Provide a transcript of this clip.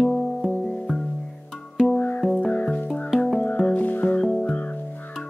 (no speech)